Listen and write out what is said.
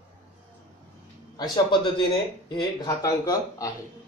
अशा पद्धतीने हे घातांक आहे.